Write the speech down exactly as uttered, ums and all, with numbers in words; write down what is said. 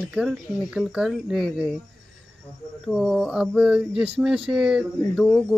कर निकल कर ले गए। तो अब जिसमें से दो।